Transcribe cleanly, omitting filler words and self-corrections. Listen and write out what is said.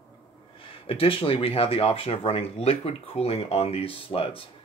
Additionally, we have the option of running liquid cooling on these sleds.